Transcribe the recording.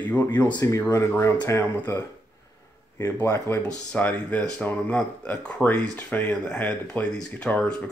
You don't see me running around town with a Black Label Society vest on. I'm not a crazed fan that had to play these guitars.